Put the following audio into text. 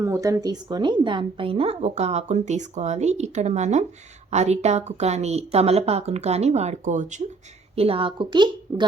మూతను తీసుకొని దానిపైన ఒక ఆకును తీసుకోవాలి. ఇక్కడ మనం అరిటాకు కానీ తమలపాకును కానీ వాడుకోవచ్చు. ఇలా ఆకుకి.